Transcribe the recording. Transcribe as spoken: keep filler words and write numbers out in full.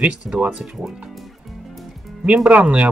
двести двадцать вольт. Мембранные.